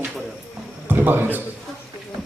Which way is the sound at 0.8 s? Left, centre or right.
Right.